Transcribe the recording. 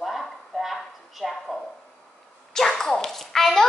Black-backed jackal. Jackal. I know.